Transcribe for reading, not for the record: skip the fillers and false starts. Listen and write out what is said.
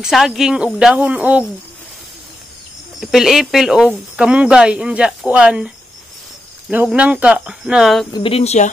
Saging og dahon og ipil-ipil og kamunggay inja kuan. Lahog nangka na ebidensya.